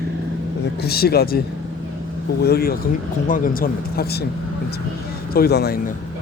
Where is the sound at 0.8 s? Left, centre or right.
Left.